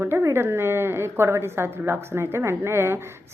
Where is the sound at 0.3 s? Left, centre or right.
Right.